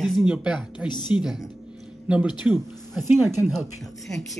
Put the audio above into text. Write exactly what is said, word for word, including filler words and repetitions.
Is in your back. I see that. Number two, I think I can help you. Thank you.